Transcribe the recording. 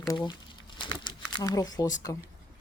Агрофоска.